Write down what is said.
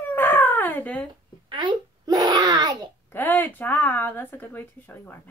Mad. I'm mad. Good job. That's a good way to show you are mad.